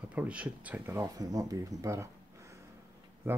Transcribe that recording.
I probably should take that off and it might be even better.